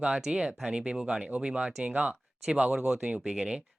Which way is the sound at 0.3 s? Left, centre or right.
Centre.